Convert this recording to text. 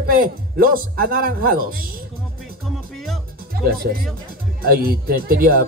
Los Anaranjados. ¿Cómo pidió? Gracias. Ahí tenía.